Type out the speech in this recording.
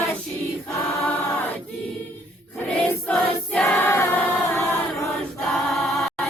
Вашій хаті Христос ся рождає.